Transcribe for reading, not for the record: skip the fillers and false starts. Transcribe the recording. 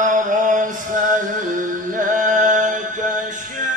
أرسلناك.